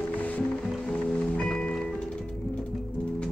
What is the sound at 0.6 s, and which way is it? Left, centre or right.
Music, centre.